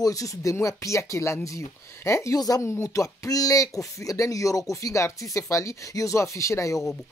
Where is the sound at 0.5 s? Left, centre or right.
Left.